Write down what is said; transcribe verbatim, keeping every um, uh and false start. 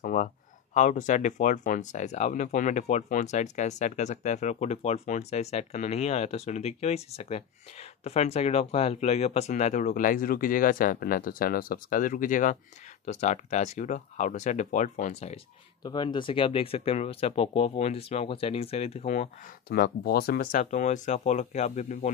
How to set default font size. आप अपने phone में default font size कैसे सेट कर सकते हैं। फिर आपको default font size set करना नहीं आया तो सुन देखिए वही सीख सकते हैं। तो फ्रेंड्स अगर आपको हेल्प लगेगा, पसंद आए तो वीडियो को लाइक जरूर कीजिएगा, चैनल पर नए तो चैनल सब्सक्राइब जरूर कीजिएगा। तो स्टार्ट करते हैं आज की video how to set default font size. तो फ्रेंड्स जैसे कि आप देख सकते हैं मेरे पास पोको फ़ोन, जिसमें आपको सेटिंग सारी दिखाऊंगा। तो मैं आपको बहुत सिंपल स्टेप दूंगा, इसका फॉलो करके आप भी अपने फ़ोन।